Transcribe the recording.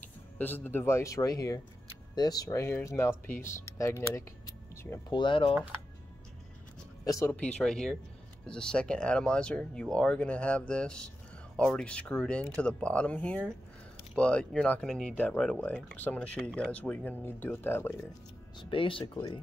This is the device right here. This right here is mouthpiece, magnetic. So you're gonna pull that off. This little piece right here is the second atomizer. You are gonna have this already screwed into the bottom here, but you're not gonna need that right away because I'm gonna show you guys what you're gonna need to do with that later. So basically,